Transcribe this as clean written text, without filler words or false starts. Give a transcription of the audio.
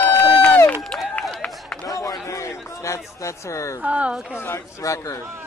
What does that mean? No more names. That's her Oh, okay. Record.